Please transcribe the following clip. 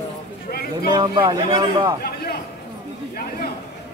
Les mains en bas, les mains en bas.